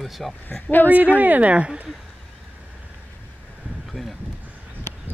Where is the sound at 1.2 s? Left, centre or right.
Right.